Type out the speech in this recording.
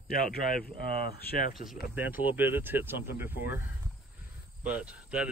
The outdrive shaft is bent a little bit. It's hit something before, but that